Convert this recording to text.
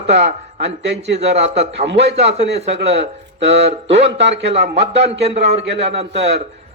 आणि त्यांची जर आता थांबवायचं असं नाही सगळं, तर 2 तारखेला मतदान केंद्रावर गेल्यानंतर.